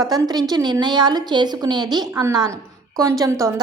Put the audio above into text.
స్వతంత్రించి నిర్ణయాలు చేసుకునేది అన్నాను. కొంచెం.